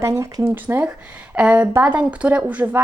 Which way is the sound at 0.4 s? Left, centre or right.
Right.